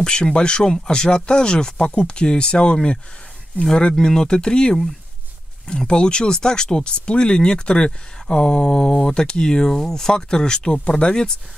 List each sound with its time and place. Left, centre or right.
0.0 s speech: centre
3.9 s speech: centre
10.1 s speech: centre